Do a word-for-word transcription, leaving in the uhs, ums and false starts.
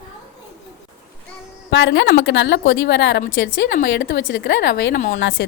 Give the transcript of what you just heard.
பாருங்கள், நமக்கு நல்லா கொதி வர ஆரம்பிச்சிருச்சு. நம்ம எடுத்து வச்சிருக்கிற ரவையை நம்ம ஒன்றா சேர்த்து.